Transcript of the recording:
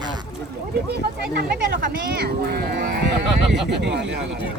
อุ๊ยพี่ๆเขาใช้ตังค์ไม่เป็นหรอกค่ะแม่